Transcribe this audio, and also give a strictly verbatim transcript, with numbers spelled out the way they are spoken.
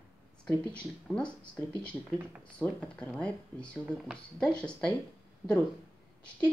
Скрипичный. У нас скрипичный ключ соль открывает веселый гусь. Дальше стоит дробь. четыре.